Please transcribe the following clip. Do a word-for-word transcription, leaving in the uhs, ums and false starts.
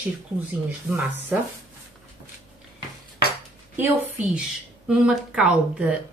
Círculozinhos de massa. Eu fiz uma calda.